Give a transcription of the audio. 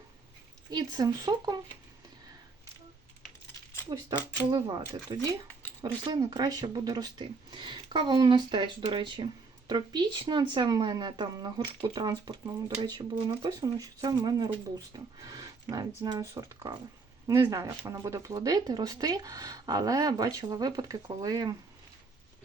І цим соком ось так поливати. Тоді рослина краще буде рости. Кава у нас теж, до речі, тропічна. Це в мене там на горшку транспортному, до речі, було написано, що це в мене робуста. Навіть знаю сорт кави. Не знаю, як вона буде плодити, рости, але бачила випадки, коли